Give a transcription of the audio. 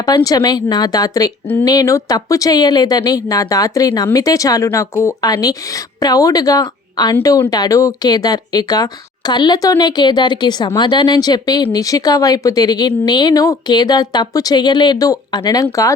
ప్రపంచమే నా దాత్రి, నేను తప్పు చేయలేదని నా దాత్రి నమ్మితే చాలు నాకు అని ప్రౌడ్గా అంటూ ఉంటాడు కేదార్. ఇక కళ్ళతోనే కేదార్కి సమాధానం చెప్పి నిషిక వైపు తిరిగి, నేను కేదార్ తప్పు చేయలేదు అనడం కాదు.